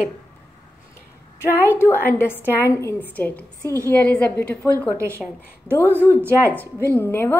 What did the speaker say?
Try to understand instead. See, here is a beautiful quotation. Those who judge will never